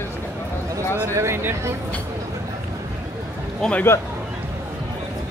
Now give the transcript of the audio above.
Hello sir, have Indian food? Oh my God.